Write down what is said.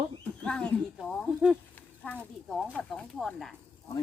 ครั้งที่สอง ครั้งที่สองก็ต้องทอนได้